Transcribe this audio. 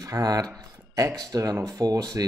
Had external forces.